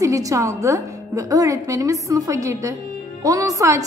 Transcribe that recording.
Zili çaldı ve öğretmenimiz sınıfa girdi. Onun saçları